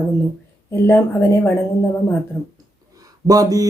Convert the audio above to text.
എല്ലാം അവനെ വണങ്ങുന്നവ മാത്രം. Ba di.